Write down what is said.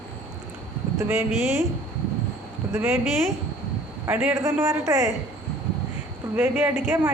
ഋതു baby, ഋതു baby, വടി എടുത്തോണ്ട് വരട്ടെ. ഋതു ബേബി അടിക്കാൻ.